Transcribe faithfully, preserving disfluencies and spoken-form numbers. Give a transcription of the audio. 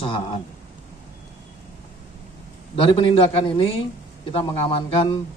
Perusahaan. Dari penindakan ini kita mengamankan.